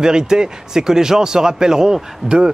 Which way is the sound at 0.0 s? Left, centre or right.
Centre.